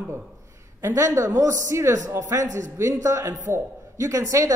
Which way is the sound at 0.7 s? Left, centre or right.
Right.